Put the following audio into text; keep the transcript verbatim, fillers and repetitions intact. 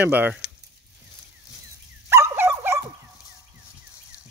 Bar.